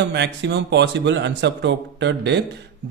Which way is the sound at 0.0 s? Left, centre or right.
Right.